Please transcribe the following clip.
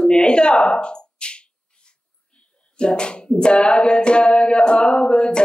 है त। ल, जाग जाग अब।